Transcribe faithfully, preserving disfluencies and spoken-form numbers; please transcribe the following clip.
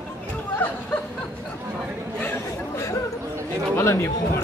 ولم يكن.